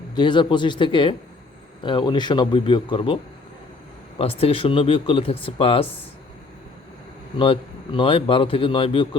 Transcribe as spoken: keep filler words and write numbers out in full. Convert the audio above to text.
দুই হাজার পঁচিশ থেকে উনিশশো নব্বই বিয়োগ করব। পাঁচ থেকে শূন্য বিয়োগ করলে থাকছে পাঁচ, নয়, নয়, বারো থেকে নয় বিয়োগ।